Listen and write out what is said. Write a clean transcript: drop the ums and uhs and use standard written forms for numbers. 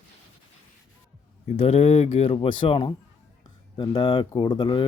ഇതൊരു ഗീർ പശുവാണ്. ഇതിന്റെ കൂടുതൽ.